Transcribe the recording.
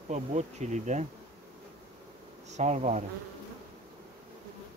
După bocile de salvare.